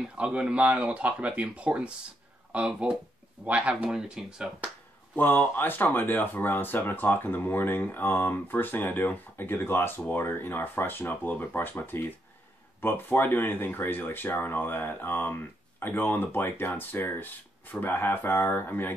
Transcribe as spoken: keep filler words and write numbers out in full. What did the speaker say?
I'll go into mine, and then we'll talk about the importance of, well, why have a morning routine. So, Well, I start my day off around seven o'clock in the morning. Um, first thing I do, I get a glass of water. You know, I freshen up a little bit, brush my teeth. But before I do anything crazy like shower and all that, um, I go on the bike downstairs for about half hour. I mean, I